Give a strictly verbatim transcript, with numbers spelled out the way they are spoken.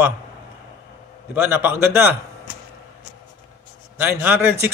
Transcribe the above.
Diba? Napakaganda. nine hundred six.